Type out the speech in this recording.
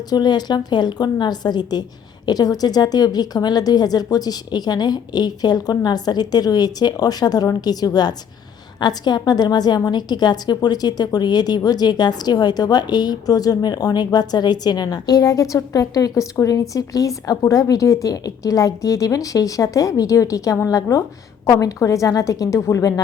চলে আসলাম ফ্যালকন নার্সারিতে। এটা হচ্ছে জাতীয় বৃক্ষমেলা 2025। এখানে এই ফ্যালকন নার্সারিতে রয়েছে অসাধারণ কিছু গাছ। আজকে আপনাদের মাঝে এমন একটি গাছকে পরিচিত করিয়ে দিব যে গাছটি হয়তোবা এই প্রজন্মের অনেক বাচ্চারাই চেনে না। এর আগে ছোট্ট একটা রিকোয়েস্ট করে নিচ্ছি, প্লিজ আপুরা ভিডিওতে একটি লাইক দিয়ে দিবেন, সেই সাথে ভিডিওটি কেমন লাগলো কমেন্ট করে জানাতে কিন্তু ভুলবেন না।